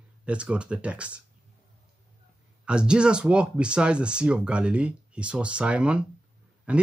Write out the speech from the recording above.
Let's go to the text. As Jesus walked beside the Sea of Galilee, he saw Simon and